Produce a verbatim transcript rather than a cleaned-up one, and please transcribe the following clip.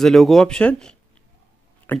The logo option.